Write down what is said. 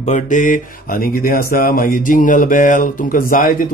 Birthday आनी कितें आसा, मागीर जिंगल बेल, तुमकां जाय ते.